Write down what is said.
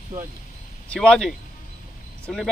Shivaji.